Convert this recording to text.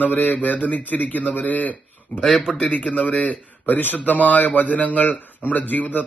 വേദനിച്ചിരിക്കുന്നവരെ, ഭയപ്പെട്ടിരിക്കുന്നവരെ, പരിശുദ്ധമായ വചനങ്ങൾ നമ്മുടെ ജീവിത.